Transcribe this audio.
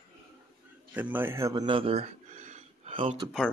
They might have another health department.